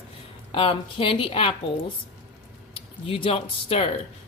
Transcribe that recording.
Candy apples, you don't stir.